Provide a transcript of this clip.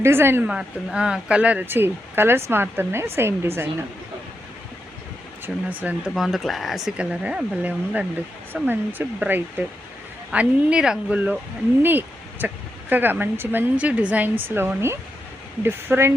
Design మారుతుంది, colours మారుతున్నాయి, same design. చూడండి అసలు ఎంత బాగుందో, క్లాసిక్ కలర్ భలే ఉందండి. సో మంచి బ్రైట్ అన్ని రంగుల్లో అన్ని చక్కగా మంచి మంచి డిజైన్స్లోని డిఫరెంట్.